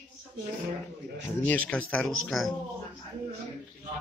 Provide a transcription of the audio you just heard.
Agnieszka staruszka.